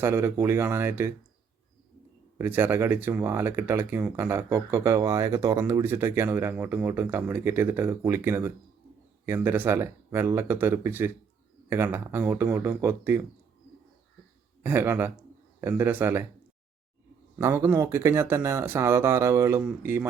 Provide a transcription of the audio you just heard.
ഒരു കുളി കാണാനായിട്ട്. ഒരു ചിറകടിച്ചും വാലൊക്കെ ഇട്ടിളക്കിയും കണ്ട കൊക്കൊക്കെ വായൊക്കെ തുറന്ന് പിടിച്ചിട്ടൊക്കെയാണ് ഇവർ അങ്ങോട്ടും ഇങ്ങോട്ടും കമ്മ്യൂണിക്കേറ്റ് ചെയ്തിട്ടൊക്കെ കുളിക്കുന്നത്. എന്ത് രസമല്ലേ, വെള്ളമൊക്കെ തെറിപ്പിച്ച് കണ്ട അങ്ങോട്ടും ഇങ്ങോട്ടും കൊത്തി കണ്ട എന്ത് രസമല്ലേ. നമുക്ക് നോക്കിക്കഴിഞ്ഞാൽ തന്നെ സാധാ താറാവുകളും ഈ